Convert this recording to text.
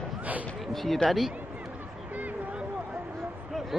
Can you see your daddy?